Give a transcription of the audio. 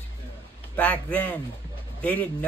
Back then, they didn't know.